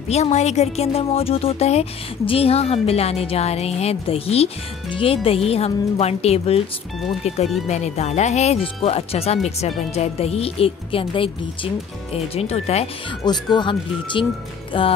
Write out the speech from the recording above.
भी हमारे घर के अंदर मौजूद होता है। जी हाँ, हम मिलाने जा रहे हैं दही। ये दही हम 1 टेबल स्पून के करीब मैंने डाला है, जिसको अच्छा सा मिक्सर बन जाए। दही एक के अंदर एक ब्लीचिंग एजेंट होता है, उसको हम ब्लीचिंग।